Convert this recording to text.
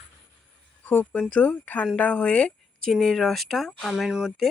খুব কিন্তু ঠান্ডা হয়ে চিনির রসটা আমের মধ্যে।